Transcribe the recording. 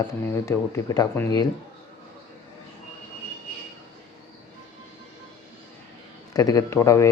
आता मी ते OTP टाकून घेईल. कधी कधी थोडा वेळ.